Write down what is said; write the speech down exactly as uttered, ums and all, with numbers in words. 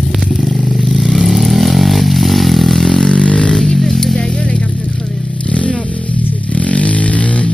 Qui peut se péter la gueule avec un pneu crevé? Non. Si.